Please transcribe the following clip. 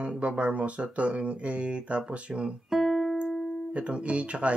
Ibabar mo. So, ito yung A, tapos yung itong E, tsaka